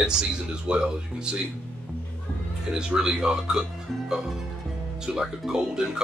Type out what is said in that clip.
It's seasoned as well, as you can see, and it's really cooked to like a golden color.